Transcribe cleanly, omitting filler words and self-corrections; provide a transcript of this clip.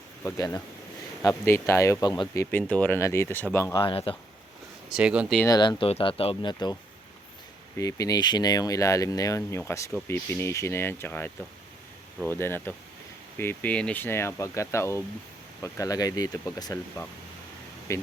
Pag ano, update tayo pag magpipintura na dito sa bangka na to. Second na lang to, tataob na to. Pipinisin na yung ilalim na yon, yung kasko, pipinisin na yan, tsaka ito, roda na to. Pipinish na yan pagkataob, pagkalagay dito, pagkasalpak.